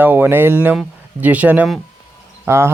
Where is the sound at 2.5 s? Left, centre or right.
Right.